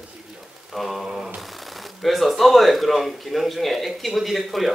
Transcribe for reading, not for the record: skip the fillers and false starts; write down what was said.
그래서 서버의 그런 기능 중에 Active Directory라고.